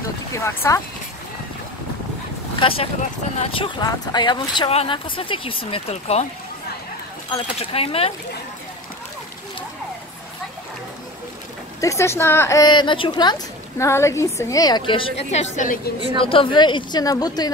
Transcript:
Do TK Maxa. Kasia chyba chce na Ciuchland, a ja bym chciała na kosmetyki w sumie tylko. Ale poczekajmy. Ty chcesz na Ciuchland? Na leginsy, nie jakieś? Ja też chcę leginsy. No to wy idźcie na buty i